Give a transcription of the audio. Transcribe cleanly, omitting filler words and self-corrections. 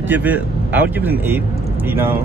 I would give it an 8, you know.